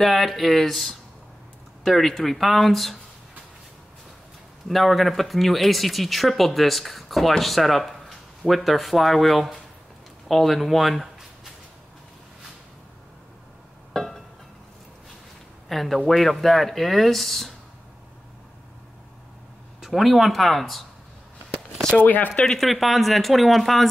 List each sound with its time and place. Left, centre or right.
0.0 s speech: centre
4.6 s speech: centre
13.9 s music: centre
15.7 s speech: centre
19.8 s speech: centre
22.0 s speech: left
22.6 s speech: centre